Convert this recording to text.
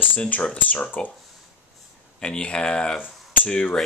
Center of the circle, and you have two